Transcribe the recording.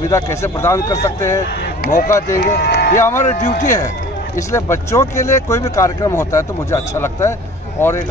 सुविधा कैसे प्रदान कर सकते हैं, मौका देंगे, ये हमारी ड्यूटी है। इसलिए बच्चों के लिए कोई भी कार्यक्रम होता है तो मुझे अच्छा लगता है। और एक।